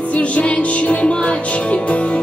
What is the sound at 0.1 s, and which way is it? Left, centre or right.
Music, left.